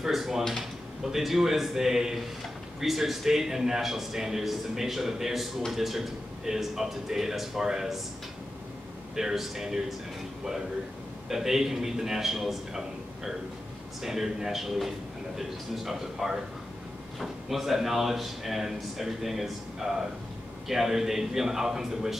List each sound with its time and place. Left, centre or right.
0.0 s a man's voice: centre
9.1 s a man's voice: centre
11.2 s a man's voice: centre